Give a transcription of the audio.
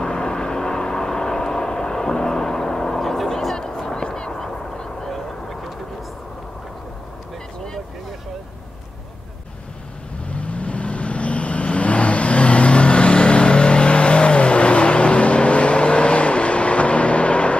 Kennt ihr das? Ja, man kennt ihr das? Eine Gänge schalten.